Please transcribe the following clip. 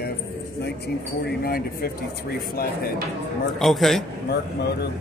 1949 to 53 flathead. Merc, Okay. Merc motor.